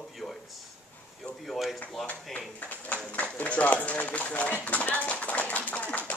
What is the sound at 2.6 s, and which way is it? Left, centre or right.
Speech, left.